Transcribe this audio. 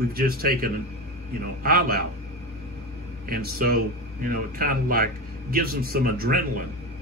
We've just taken, you know, Eylau. And so, you know, it kind of like gives them some adrenaline.